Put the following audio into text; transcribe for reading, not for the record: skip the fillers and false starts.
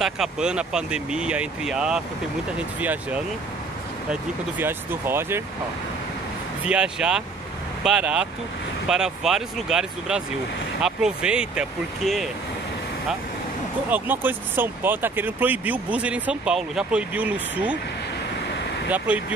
Tá acabando a pandemia, entre aspas, tem muita gente viajando. É a dica do Viagem do Roger, ó. Viajar barato para vários lugares do Brasil. Aproveita porque alguma coisa de São Paulo tá querendo proibir o Buser em São Paulo. Já proibiu no Sul, já proibiu.